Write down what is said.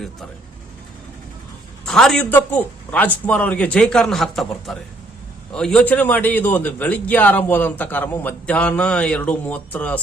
ಇರ್ತಾರೆ. ದಾರಿಯುದ್ದಕ್ಕೂ ರಾಜ್ಕುಮಾರ್ ಅವರಿಗೆ ಜೈಕಾರನ ಹಾಕ್ತಾ ಬರ್ತಾರೆ. ಯೋಚನೆ ಮಾಡಿ, ಇದು ಒಂದು ಬೆಳಿಗ್ಗೆ ಆರಂಭವಾದಂಥ ಕಾರ್ಯಕ್ರಮ ಮಧ್ಯಾಹ್ನ 2:30ರ.